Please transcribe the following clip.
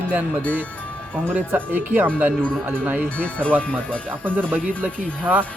जिल्ह्यांमध्ये काँग्रेसचा एकही आमदार निवडून आलेला नाही, हे सर्वात महत्त्वाचं आहे. आपण जर बघितलं की ह्या